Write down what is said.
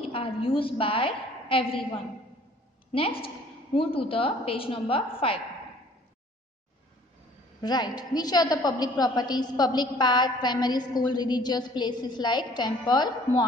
Are used by everyone. Next, move to the page number 5. Right, which are the public properties? Public park, primary school, religious places like temple, mosque.